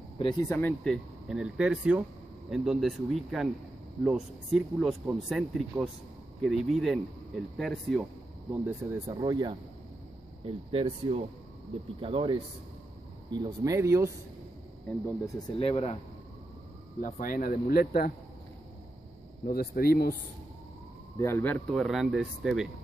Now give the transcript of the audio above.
Precisamente en el tercio, en donde se ubican los círculos concéntricos que dividen el tercio donde se desarrolla el tercio de picadores y los medios, en donde se celebra la faena de muleta. Nos despedimos de Alberto Hernández TV.